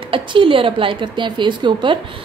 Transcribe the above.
अच्छी layer apply करते हैं फेस के ऊपर।